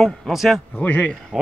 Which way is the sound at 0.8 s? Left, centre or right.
Left.